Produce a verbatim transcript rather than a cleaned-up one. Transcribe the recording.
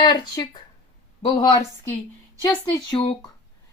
Перчик болгарський, чесничок.